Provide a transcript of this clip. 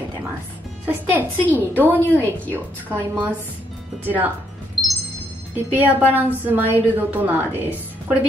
けてます。そして次に導入液を使います。こちらリペアバランスマイルドトナーです。これ